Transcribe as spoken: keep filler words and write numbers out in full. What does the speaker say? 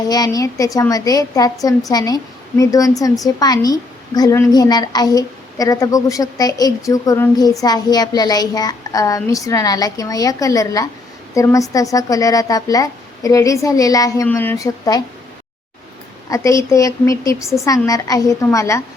आहे आणि त्याच्यामध्ये त्याच चमच्याने मी दोन चमचे पाणी घालून घेणार आहे. तर आता बघू शकता, एकजीव करून घ्यायचं आहे आपल्याला ह्या मिश्रणाला किंवा या कलरला. तर मस्त असा कलर आता आपला रेडी झालेला आहे म्हणू शकताय. आता इथे एक मी टिप्स सांगणार आहे तुम्हाला.